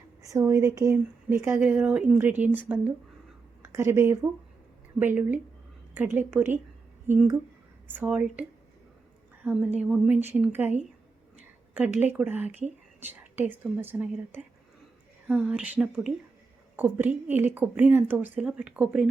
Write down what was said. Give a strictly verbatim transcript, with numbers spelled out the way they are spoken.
So ಇದಕ್ಕೆ ಬೇಕಾಗಿರೋ ingredients ಬಂದು ಕರಿಬೇವು, ಬೆಳ್ಳುಳ್ಳಿ, ಕಡಲೆಪುರಿ, ಇಂಗು, ಸಾಲ್ಟ್, ಆಮೇಲೆ ಒಣಮೆಣ್ಸಿನ್ಕಾಯಿ, ಕಡಲೆ ಕೂಡ ಹಾಕಿ, ಟೇಸ್ಟ್ ತುಂಬ ಚೆನ್ನಾಗಿರುತ್ತೆ. ಅರಿಶಿನ ಪುಡಿ, ಕೊಬ್ಬರಿ. ಇಲ್ಲಿ ಕೊಬ್ಬರಿ ನಾನು ತೋರಿಸಿಲ್ಲ, ಬಟ್ ಕೊಬ್ಬರಿನೂ.